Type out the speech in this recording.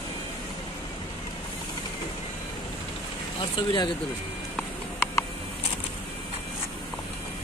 আর ছবির আগে তোলে।